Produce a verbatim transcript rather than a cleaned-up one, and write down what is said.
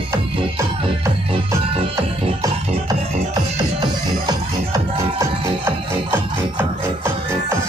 (no speech)